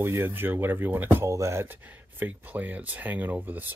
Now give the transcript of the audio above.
Foliage or whatever you want to call that, fake plants hanging over the